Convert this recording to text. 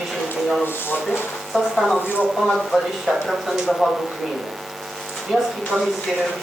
10 milionów złotych, co stanowiło ponad 20% dochodu gminy. Wnioski Komisji